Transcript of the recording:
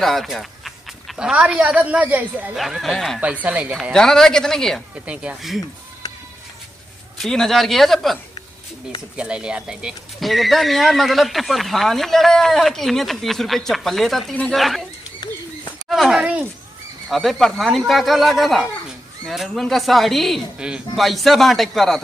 रहा था। तुम्हारी आदत ना जैसे। अरे, पैसा ले ले है यार। जाना था कितने की है? कितने क्या? 3000 की है चप्पल। 20 रुपया ले ले यार, दे दे। एकदम यार, मतलब तू प्रधानी लड़े आया है कि यहाँ तो 20 रुपये चप्पल लेता 3000 के? नहीं। अबे प्रधानी में का का लागा था? मेहररुअन का साड़ी, पैसा बांटे के पड़ा था।